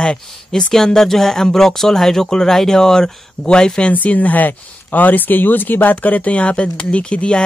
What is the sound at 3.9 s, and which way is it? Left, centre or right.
Speech, left.